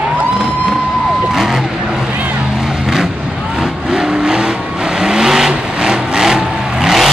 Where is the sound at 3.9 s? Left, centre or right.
Centre.